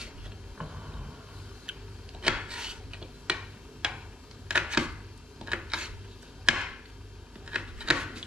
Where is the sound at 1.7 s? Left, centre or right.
Right.